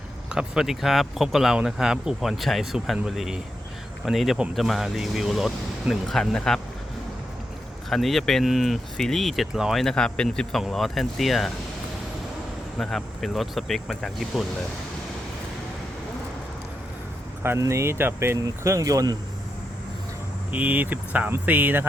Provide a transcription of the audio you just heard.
ครับสวัสดีครับพบกับเรานะครับ อุพรชัยสุพรรณบุรี วันนี้เดี๋ยวผมจะมารีวิวรถ 1 คันนะครับ คันนี้จะเป็นซีรีส์700 นะครับ เป็น 12 ล้อแท่นเตี้ยนะครับ เป็นรถสเปคมาจากญี่ปุ่นเลย คันนี้จะเป็นเครื่องยนต์ E13C นะคร